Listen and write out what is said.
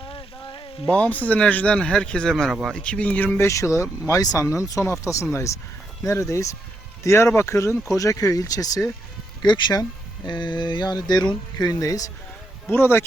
Bağımsız Enerji'den herkese merhaba. 2025 yılı Mayıs ayının son haftasındayız. Neredeyiz? Diyarbakır'ın Kocaköy ilçesi Gökşen, yani Derun köyündeyiz. Buradaki